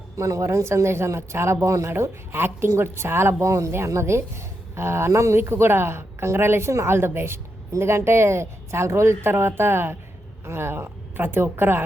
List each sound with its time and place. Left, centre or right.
0.2 s speech: right
2.3 s a woman's voice: right